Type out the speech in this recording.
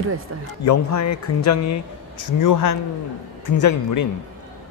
했어요. 영화의 굉장히 중요한 등장인물인